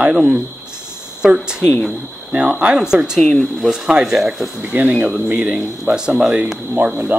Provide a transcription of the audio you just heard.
Item 13. Now, item 13 was hijacked at the beginning of the meeting by somebody, Mark Madonna.